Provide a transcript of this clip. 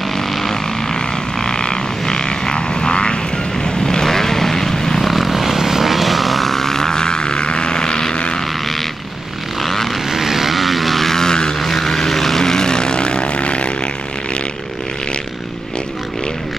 (no speech)